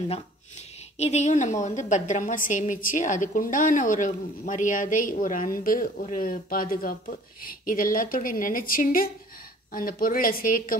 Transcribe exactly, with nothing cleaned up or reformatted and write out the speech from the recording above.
தான். இதையும் நம்ம வந்து பத்திரமா சேமித்து அதுக்குண்டான ஒரு மரியாதை, ஒரு அன்பு, ஒரு பாதுகாப்பு இதெல்லாத்தோடய நினச்சிண்டு அந்த பொருளை சேர்க்கும்.